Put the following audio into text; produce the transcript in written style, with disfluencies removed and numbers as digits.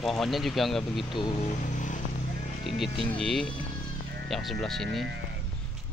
Pohonnya juga nggak begitu tinggi-tinggi yang sebelah sini.